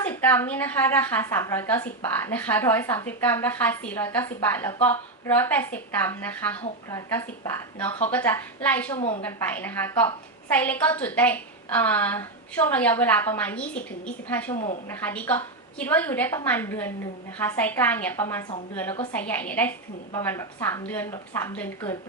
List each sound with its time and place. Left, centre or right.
0.1 s a woman's voice: centre
9.0 s a woman's voice: left
9.2 s a woman's voice: centre
14.5 s a woman's voice: left
14.8 s a woman's voice: centre